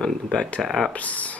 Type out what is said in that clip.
And back to apps.